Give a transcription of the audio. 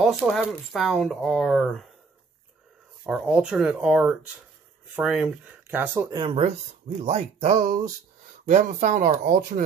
Also haven't found our alternate art framed Castle Embereth. We like those. We haven't found our